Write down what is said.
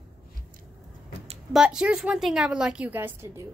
But here's one thing I would like you guys to do.